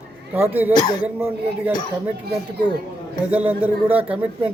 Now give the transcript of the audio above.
కాబట్టి ఈరోజు జగన్మోహన్ రెడ్డి గారి కమిట్మెంట్కు ప్రజలందరూ కూడా కమిట్మెంట్.